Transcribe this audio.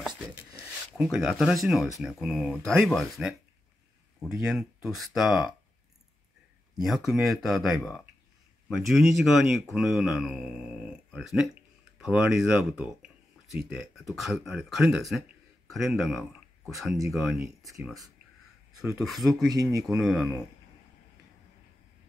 して、今回で新しいのはですね、このダイバーですね。オリエントスター 200m ダイバー。まあ、12時側にこのようなあれですね、パワーリザーブとついて、あとあれ、カレンダーですね。カレンダーがこう3時側につきます。それと付属品にこのような